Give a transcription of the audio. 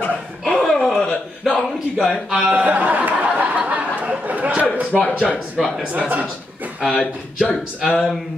Oh, no, I'm gonna keep going. Jokes, right, that's it. Jokes.